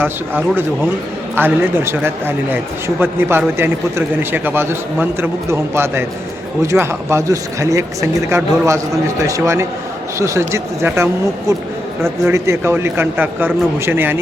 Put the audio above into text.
आरूढ होऊन आलेले दर्शवण्यात आलेले आहेत. शिवपत्नी पार्वती आणि पुत्र गणेश एका बाजूस मंत्रमुग्ध होऊन पाहत आहेत. उजव्या बाजूस खाली एक संगीतकार ढोल वाजवताना दिसतोय. शिवाने सुसज्जित जटामुकुट, रत्नजडित एकावल्ली कंठा, कर्णभूषणे आणि.